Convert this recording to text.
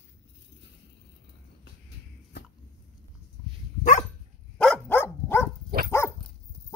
(no speech)